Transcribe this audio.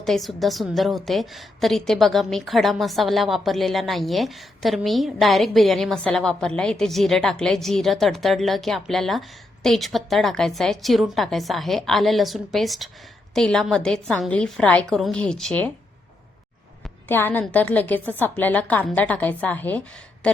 ते सुद्धा सुंदर होते. तर इथे बघा, मी खडा मसाला वापरलेला नाही आहे, तर मी डायरेक्ट बिर्याणी मसाला वापरला. इथे जिरं टाकलं आहे. जिरं तडतडलं की आपल्याला तेजपत्ता टाकायचा आहे, चिरून टाकायचा आहे. आलं लसूण पेस्ट तेलामध्ये चांगली फ्राय करून घ्यायची आहे. त्यानंतर लगेचच आपल्याला कांदा टाकायचा आहे. तर